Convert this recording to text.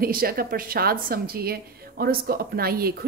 गणेशा का प्रसाद समझिए और उसको अपनाइए।